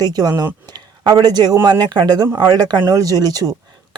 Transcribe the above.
വന്നു. അവിടെ ജയകുമാറിനെ കണ്ടതും അവളുടെ കണ്ണുകൾ ജ്വലിച്ചു.